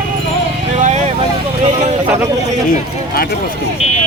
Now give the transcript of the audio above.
আচ্ছা, আপনার আরেকটা প্রশ্ন।